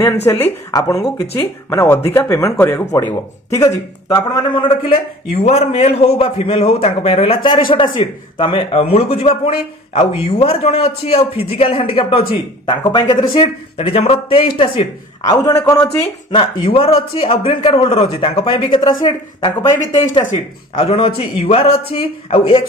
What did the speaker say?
Financially ଆପଣଙ୍କୁ କିଛି ମାନେ ଅଧିକା ପେମେଣ୍ଟ କରିବାକୁ ପଡ଼ିବ। ଠିକ ଅଛି, ତ ଆପଣମାନେ ମନେ ରଖିଲେ, ୟୁଆର୍ ମେଲ୍ ହଉ ବା ଫିମେଲ୍ ହଉ, ତାଙ୍କ ପାଇଁ ରହିଲା 400ଟା ସିଟ୍। ତ ଆମେ ମୂଳକୁ ଯିବା ପୁଣି। ଆଉ ୟୁଆର୍ ଜଣେ ଅଛି ଆଉ ଫିଜିକାଲ ହ୍ୟାଣ୍ଡିକ୍ୟାପ୍ଟ ଅଛି, ତାଙ୍କ ପାଇଁ କେତେ ସିଟ୍? That is ଆମର 23ଟା ସିଟ୍। ଆଉ ଜଣେ କ'ଣ ଅଛି ନା ୟୁଆର୍ ଅଛି ଆଉ green card holder ଅଛି, ତାଙ୍କ ପାଇଁ ବି କେତେଟା ସିଟ୍? ତାଙ୍କ ପାଇଁ ବି 23ଟା ସିଟ୍। ଆଉ ଜଣେ ଅଛି ୟୁଆର୍ ଅଛି ଆଉ ଏକ୍ସ।